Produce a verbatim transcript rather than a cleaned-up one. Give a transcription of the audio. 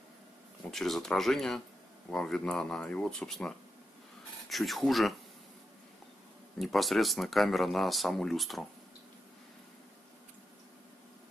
Вот через отражение вам видна она. И вот, собственно, чуть хуже непосредственно камера на саму люстру.